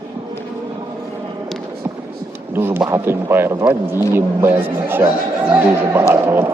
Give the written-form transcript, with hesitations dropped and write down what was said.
Дуже багато Empire 2 діє без м'яча. Дуже багато. От.